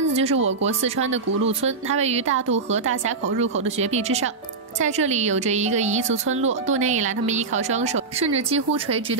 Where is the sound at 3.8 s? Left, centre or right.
Centre.